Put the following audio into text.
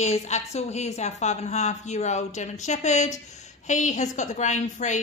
Here's Axel. He's our 5.5-year-old German Shepherd. He has got the Grainfree